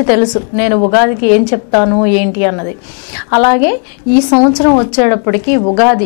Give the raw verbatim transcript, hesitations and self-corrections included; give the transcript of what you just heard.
తెలుసు నేను ఉగాదికి ఏం చెప్తాను ఏంటి అన్నది. అలాగే ఈ సంవత్సరం వచ్చేటప్పటికి ఉగాది.